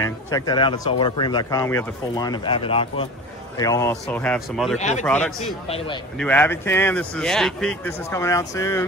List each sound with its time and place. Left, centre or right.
0.0 s speech: centre
4.7 s a man's voice: left
5.0 s speech: centre